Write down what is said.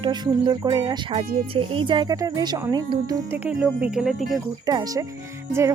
সুন্দর করে এরা সাজিয়েছে। এই জায়গাটা বেশ অনেক দূর দূর থেকেই লোক বিকেলের দিকে ঘুরতে আসে। যে।